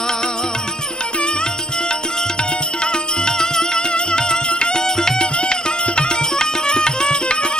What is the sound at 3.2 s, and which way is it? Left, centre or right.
Music, left.